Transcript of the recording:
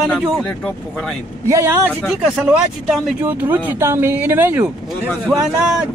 جو۔ ٹوپ پو کھورانگ اِن۔ یا یانگ سی دیکھہ صلوات چی تنگمی جو، درود چی تنگمی اِن مین جو۔ گوانا۔